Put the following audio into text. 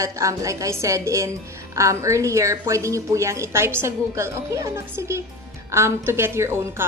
Like I said in earlier, pwede nyo po yang i-type sa Google. Okay, anak, sige. To get your own copy.